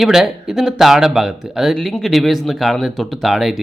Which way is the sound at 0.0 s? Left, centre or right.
Centre.